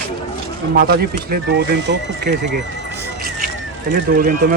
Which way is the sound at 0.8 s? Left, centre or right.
Right.